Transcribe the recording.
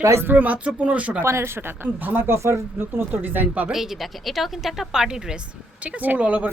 Price পড়বে মাত্র 1500 টাকা। 1500 টাকা। ধামাকা অফার, নতুনত্ব ডিজাইন পাবেন। এই যে দেখেন, এটাও কিন্তু একটা পার্টি ড্রেস, ঠিক আছে? ফুল অল ওভার।